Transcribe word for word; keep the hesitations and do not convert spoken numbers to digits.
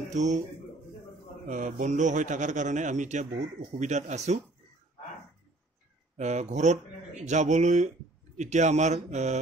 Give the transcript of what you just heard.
টো বন্ধ হৈ থকাৰ কাৰণে আমি এতিয়া বহুত অসুবিধাত আছোঁ। ঘৰত যাবলৈ এতিয়া আমাৰ।